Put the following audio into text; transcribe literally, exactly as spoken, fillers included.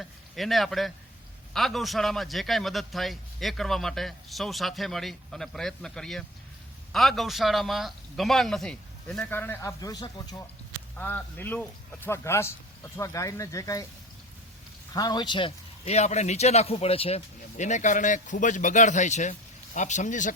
એને આપણે આ ગૌશાળામાં જે કાંઈ મદદ થાય એ કરવા માટે સૌ સાથે મળી અને પ્રયત્ન કરીએ. આ ગૌશાળામાં ગમાણ નથી, એને કારણે આપ જોઈ શકો છો, આ લીલું અથવા ઘાસ અથવા ગાયને જે કાંઈ ખાણ હોય છે એ આપણે નીચે નાખવું પડે છે. એને કારણે ખૂબ જ બગાડ થાય છે. આપ સમજી શકો.